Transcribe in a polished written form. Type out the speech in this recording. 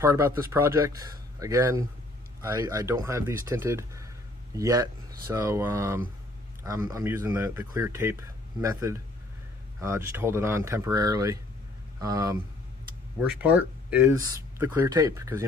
Part about this project, again, I don't have these tinted yet, so I'm using the clear tape method just to hold it on temporarily. Worst part is the clear tape, because you